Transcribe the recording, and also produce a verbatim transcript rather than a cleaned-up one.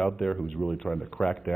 Out there who's really trying to crack down.